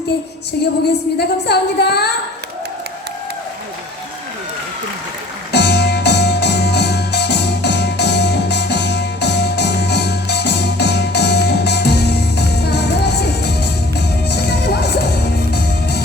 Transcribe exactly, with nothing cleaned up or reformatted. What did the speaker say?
함께 즐겨보겠습니다. 감사합니다. 자, 다 같이 신나게 박수!